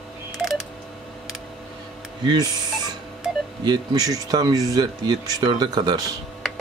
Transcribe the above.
173 tam 174'e kadar.